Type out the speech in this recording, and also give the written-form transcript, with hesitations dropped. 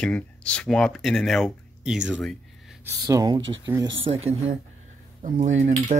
Can swap in and out easily. So just give me a second here. I'm laying in bed.